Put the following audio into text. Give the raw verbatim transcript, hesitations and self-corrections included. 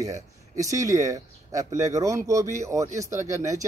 है। इसीलिए प्लेग्राउंड को भी और इस तरह के नेचर।